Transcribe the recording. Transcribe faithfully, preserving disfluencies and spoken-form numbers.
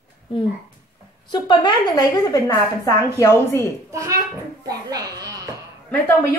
อืมซูเปอร์แมนจังไหนก็จะเป็นหนาเป็นสางเขียวสิ Det här är Superman. ไม่ต้องไป